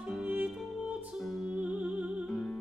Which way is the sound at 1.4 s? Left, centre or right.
Right.